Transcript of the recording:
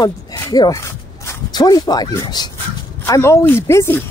You know, 25 years. I'm always busy.